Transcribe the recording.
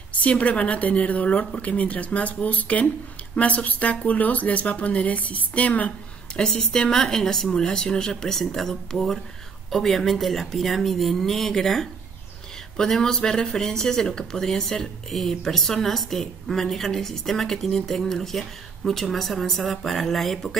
Siempre van a tener dolor porque mientras más busquen, más obstáculos les va a poner el sistema. El sistema en la simulación es representado por, obviamente, la pirámide negra. Podemos ver referencias de lo que podrían ser personas que manejan el sistema, que tienen tecnología mucho más avanzada para la época.